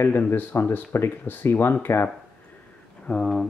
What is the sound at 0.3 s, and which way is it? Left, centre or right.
Speech, left.